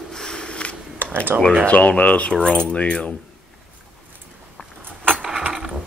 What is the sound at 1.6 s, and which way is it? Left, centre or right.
Speech, left.